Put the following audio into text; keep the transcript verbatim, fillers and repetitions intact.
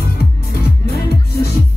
Najlepsze się.